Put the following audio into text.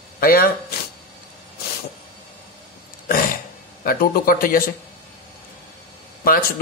અહીંયા આ 2 2 કટ થઈ જશે, 5.